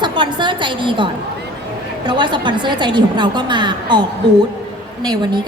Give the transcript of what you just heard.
สปอนเซอร์ใจดีก่อน เพราะว่าสปอนเซอร์ใจดีของเราก็มาออกบูธในวันนี้